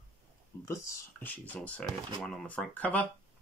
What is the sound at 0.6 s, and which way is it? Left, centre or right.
Speech, left.